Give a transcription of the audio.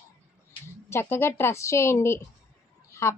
చక్కగా ట్రస్ట్ చేయండి.